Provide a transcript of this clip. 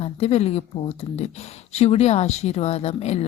కాంతి వెలిగిపోతుంది. శివుడి ఆశీర్వాదం.